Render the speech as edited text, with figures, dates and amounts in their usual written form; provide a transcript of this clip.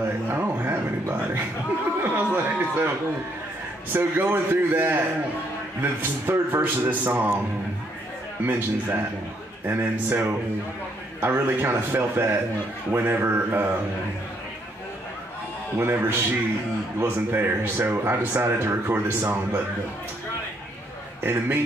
Like, I don't have anybody. I was like, so going through that, the third verse of this song mentions that. And then so I really kind of felt that whenever she wasn't there. So I decided to record this song, but in the meantime,